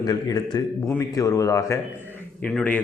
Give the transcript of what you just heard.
எடுத்து பூமிக்கு வருவதாக என்னுடைய.